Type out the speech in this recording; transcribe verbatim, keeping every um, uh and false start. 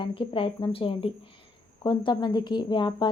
ప్రయత్నం చేయండి. కొంతమందికి వ్యాపార.